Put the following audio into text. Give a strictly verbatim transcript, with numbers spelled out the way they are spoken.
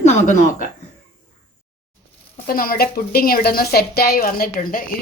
നമുക്ക് നോക്കാം. അപ്പോൾ നമ്മുടെ പുഡിങ് ഇവിടെ നിന്ന് സെറ്റായി വന്നിട്ടുണ്ട്.